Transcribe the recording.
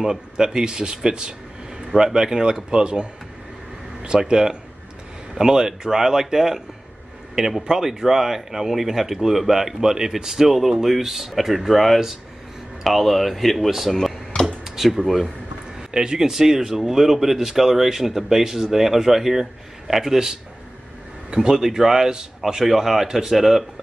That piece just fits right back in there like a puzzle. Just like that. I'm gonna let it dry like that, and it will probably dry and I won't even have to glue it back. But if it's still a little loose after it dries, I'll hit it with some super glue. As you can see, there's a little bit of discoloration at the bases of the antlers right here. After this completely dries, I'll show y'all how I touch that up.